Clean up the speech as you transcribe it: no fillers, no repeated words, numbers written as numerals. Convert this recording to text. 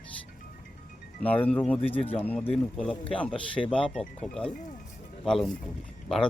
নরেন্দ্র মোদীজির জন্মদিন উপলক্ষে আমরা সেবা পক্ষকাল পালন করি। ভারত।